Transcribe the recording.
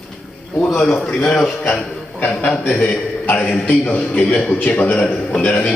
Uno de los primeros cantantes de argentinos que yo escuché cuando era niño.